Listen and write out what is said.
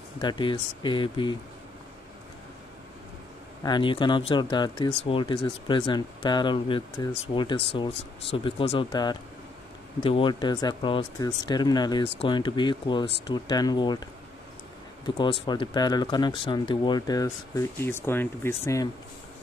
that is AB. And you can observe that this voltage is present parallel with this voltage source. So because of that, the voltage across this terminal is going to be equals to 10 volt, because for the parallel connection the voltage is going to be same.